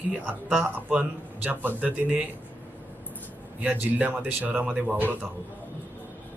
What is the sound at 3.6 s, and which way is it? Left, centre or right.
A man's voice, right.